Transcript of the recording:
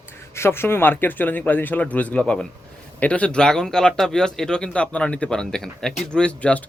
সবসময় market challenging price ইনশাল্লাহ ড্রেসগুলো পাবেন। এটা হচ্ছে ড্রাগন কালারটা ভিউয়ার্স, এটাও কিন্তু আপনারা নিতে পারেন। দেখেন একই ড্রেস, জাস্ট।